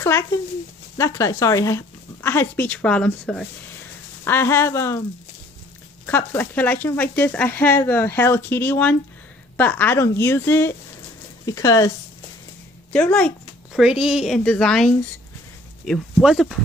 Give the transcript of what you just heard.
Collecting, not collect, sorry, I had speech problems, sorry. I have cups like collection like this. I have a Hello Kitty one, but I don't use it because they're like pretty and designs. It was a